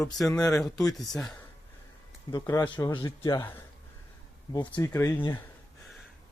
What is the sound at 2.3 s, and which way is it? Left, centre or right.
Speech, centre.